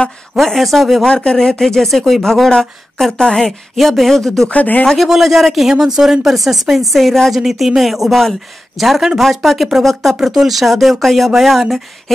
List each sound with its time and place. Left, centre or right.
0.4 s speech: centre
1.0 s speech: centre
3.7 s speech: centre
4.5 s speech: left
4.9 s speech: centre
10.2 s speech: centre